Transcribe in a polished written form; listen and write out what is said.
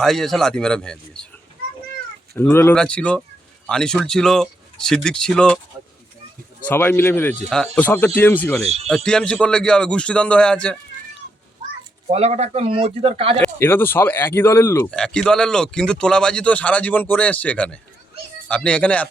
ভাই এসে লাথি মেরে ভেঙে দিয়েছে। নুরুল ওরা ছিল, আনিসুল ছিল, সিদ্দিক ছিল, সবাই মিলে ফেলেছে। হ্যাঁ। ও সব তো টিএমসি করে। টিএমসি করলে কি হবে, গোষ্ঠীদ্বন্দ্ব হয়ে আছে। এরা তো সব একই দলের লোক। একই দলের লোক, কিন্তু তোলাবাজি তো সারা জীবন করে এসছে এখানে। আপনি এখানে।